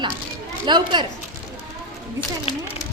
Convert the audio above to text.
लवकर दिसायला नाही.